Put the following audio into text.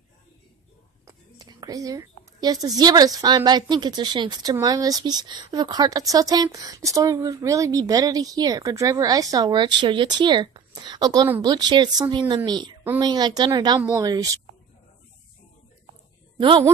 Crazier. Yes, the zebra is fine, but I think it's a shame. Such a marvelous piece with a cart that's so tame. The story would really be better to hear if the driver I saw were a charioteer. A golden blue chariot something to me, rumbling like thunder down Mulberry Street. No, it won't.